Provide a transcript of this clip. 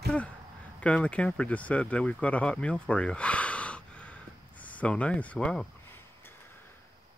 Guy in the camper just said that we've got a hot meal for you. So nice, wow.